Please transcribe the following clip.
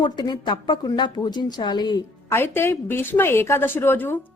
మూర్తిని తప్పకుండా పూజించాలి. అయితే భీష్మ ఏకాదశి రోజు